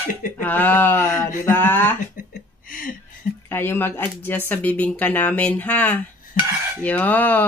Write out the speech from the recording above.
Ah, di ba? Kayo mag-adjust sa bibingka namin, ha? Yo.